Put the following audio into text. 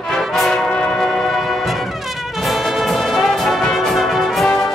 (no speech)